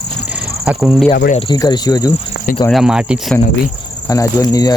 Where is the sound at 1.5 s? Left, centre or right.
Centre.